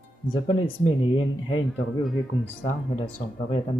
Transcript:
Japanese mi niin he interview hi kum 2018 a.